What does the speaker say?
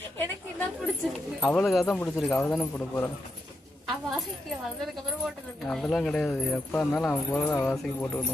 எனக்கு என்ன பிடிச்சிருக்கு? அவளுக்கு அதான் பிடிச்சிருக்கு, அவ தானே போட போறா. அவ ஆசைக்கு வந்ததுக்கு அப்புறம் போட்டுக்கணும். அதெல்லாம் கிடையாது, எப்போ இருந்தாலும் அவன் போகிறத அவ ஆசைக்கு போட்டு.